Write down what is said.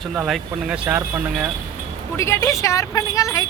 Like பண்ணுங்கள், share பண்ணுங்கள். பிடிக்காட்டி share பண்ணுங்க, லைக்.